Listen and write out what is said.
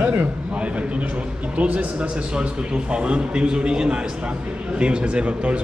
Sério? Vai tudo junto. E todos esses acessórios que eu tô falando, tem os originais, tá? Tem os reservatórios.